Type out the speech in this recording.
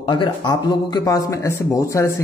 अगर आप लोगों के पास में ऐसे बहुत सारे